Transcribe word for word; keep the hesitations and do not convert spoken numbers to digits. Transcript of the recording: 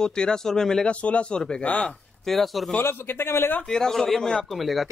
तेरह सौ रुपए मिलेगा, सोलह सौ रुपए का। हाँ, तेरह सौ रुपए। सोलह सौ कितने का मिलेगा? तेरह सौ रुपए में आपको मिलेगा।